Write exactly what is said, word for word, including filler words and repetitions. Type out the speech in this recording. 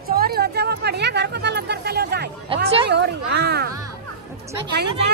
चोरी हो जाए वो बढ़िया घर को तो अंदर चले जाए। अच्छा हो रही। हाँ। अच्छा। कहीं।